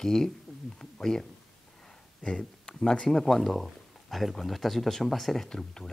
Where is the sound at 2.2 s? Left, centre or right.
Centre.